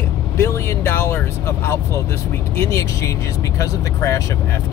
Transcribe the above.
Billion of outflow this week in the exchanges because of the crash of